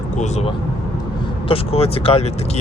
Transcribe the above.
Кузова. Тож, кого цікавлять такі